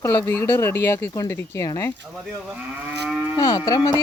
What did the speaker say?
ഉള്ള വീട് റെഡിയാക്കിക്കൊണ്ടിരിക്കുകയാണേ. ആ, അത്രയും മതി.